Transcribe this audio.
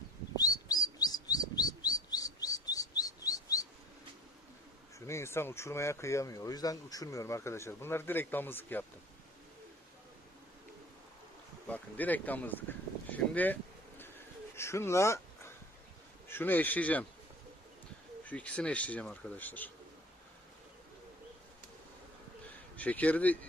Şunu insan uçurmaya kıyamıyor. O yüzden uçurmuyorum arkadaşlar. Bunları direkt damızlık yaptım. Bakın direkt damızlık. Şimdi şunla şunu eşleyeceğim. Şu ikisini eşleyeceğim arkadaşlar. Şekeri de